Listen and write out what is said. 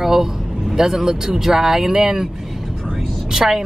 Doesn't look too dry. And then trying